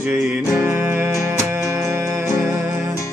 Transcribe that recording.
Geleceğine.